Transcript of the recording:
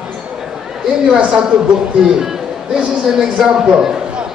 Inilah satu bukti. This is an example.